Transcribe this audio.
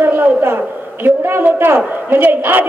होता एवढा मोठा, म्हणजे या.